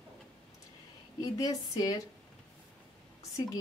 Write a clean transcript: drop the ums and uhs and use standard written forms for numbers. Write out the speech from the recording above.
E descer seguindo.